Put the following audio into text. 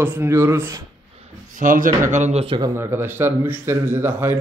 Olsun diyoruz. Sağlıcakla kalın, dostça kalın arkadaşlar. Müşterimize de hayırlı.